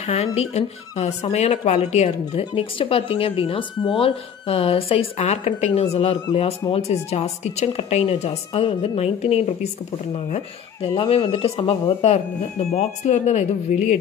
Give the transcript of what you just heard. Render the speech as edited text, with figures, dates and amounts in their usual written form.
Handy and செமையான குவாலிட்டியாக இருந்தது. நெக்ஸ்ட்டு பார்த்தீங்க அப்படின்னா small size ஏர் கண்டெய்னர்ஸ் எல்லாம் இருக்கும் இல்லையா, small size jars, kitchen container jars, அது வந்து 99 ருபீஸ்க்கு போட்டிருந்தாங்க. இது எல்லாமே வந்துட்டு செம்ம ஒர்த்தாக இருந்தது. இந்த பாக்ஸில் இருந்து நான் எதுவும் வெளியே